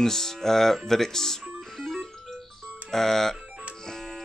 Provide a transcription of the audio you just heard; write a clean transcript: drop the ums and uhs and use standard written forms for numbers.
That it's.